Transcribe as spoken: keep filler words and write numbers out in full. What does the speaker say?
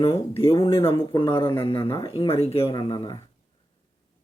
దేవుణ్ణి నమ్ముకున్నారని అన్నానా, ఇంక మరి ఇంకేమైనా అన్నానా?